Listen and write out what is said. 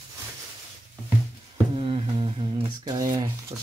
इसका ये।